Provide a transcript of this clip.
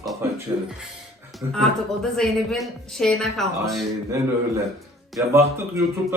Kafayı çevir. Artık o da Zeynep'in şeyine kalmış. Aynen öyle. Ya baktık YouTube'da.